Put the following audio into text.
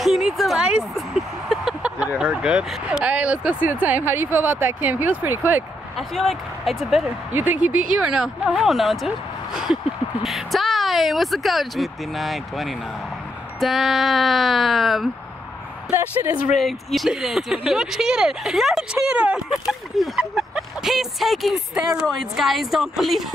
You need some ice? Did it hurt good? All right, let's go see the time. How do you feel about that, Kim? He was pretty quick. I feel like I did better. You think he beat you or no? No, hell no, dude. Time! What's the coach? 59.29. Damn. That shit is rigged. You cheated, dude. You cheated. You're a cheater. He's taking steroids, guys. Don't believe